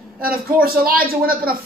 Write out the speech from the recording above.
And of course, Elijah went up in a